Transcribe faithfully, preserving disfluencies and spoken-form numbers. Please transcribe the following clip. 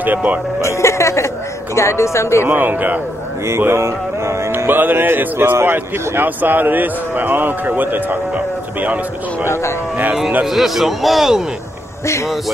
That bar. Like, you gotta do something different. Come on, guy. We ain't but, going. No, ain't but other than that, as, as far as people outside of this, like, I don't care what they're talking about, to be honest with you. Like, okay. It has nothing to do. It's a movement. You know what I'm